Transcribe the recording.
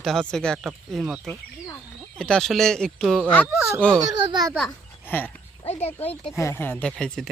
এটা হচ্ছে গিয়ে একটা এই মতো, এটা আসলে একটু ও বাবা। হ্যাঁ হ্যাঁ হ্যাঁ, দেখাইছি।